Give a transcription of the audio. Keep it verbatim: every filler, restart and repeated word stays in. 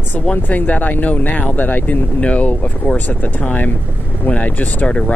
It's the one thing that I know now that I didn't know, of course, at the time when I just started riding.